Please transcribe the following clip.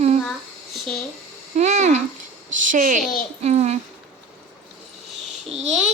వ షే. షే. ఏ.